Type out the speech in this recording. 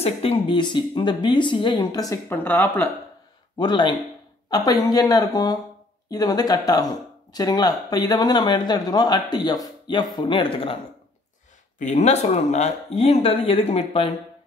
Intersecting PC, இந்த பிசியை intersect பண்ணுறாப்புல ஒரு line. அப்போ இங்கே என்ன இருக்கும்? இது வந்து கட் ஆகும். சரிங்களா? இப்போ இதை வந்து நம்ம எடுத்துக்கிறோம் அட் எஃப், எஃப்னு எடுத்துக்கிறாங்க. இப்போ என்ன சொல்லணும்னா ஈன்றது எதுக்கு மிட் பாயிண்ட்?